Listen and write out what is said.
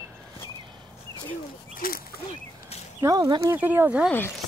No, let me video this.